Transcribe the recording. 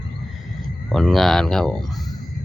ผลงานครับผม